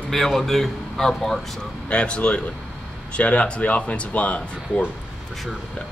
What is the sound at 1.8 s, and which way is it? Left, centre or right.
Speech, left.